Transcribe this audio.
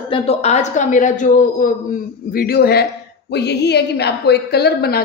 सकते हैं। तो आज का मेरा जो वीडियो है वो यही है कि मैं आपको एक कलर बना।